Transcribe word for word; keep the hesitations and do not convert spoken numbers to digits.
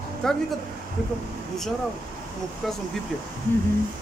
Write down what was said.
Как викат? Викам, Божа работа. Му показвам Библия. Mm-hmm.